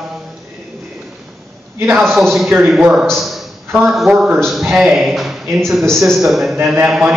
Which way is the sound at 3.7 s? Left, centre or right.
Right.